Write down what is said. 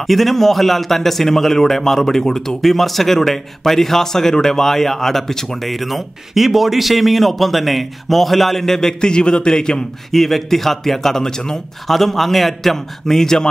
ഇതിനും മോഹൻലാൽ തന്റെ സിനിമകളിലൂടെ മറുപടി കൊടുത്തു. വിമർശകരുടെ, പരിഹാസകരുടെ വായ അടപ്പിച്ചുകൊണ്ടേയിരുന്നു. ഈ ബോഡി ഷെയ്മിങ്ങിനൊപ്പം തന്നെ മോഹൻലാലിന്റെ വ്യക്തി ജീവിതത്തിലേക്കും ഈ വ്യക്തിഹത്യ കടന്നു ചെന്നു. അതും അങ്ങേയറ്റം നീചമായ.